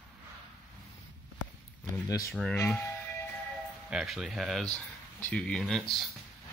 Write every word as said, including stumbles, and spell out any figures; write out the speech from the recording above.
And then this room actually has two units.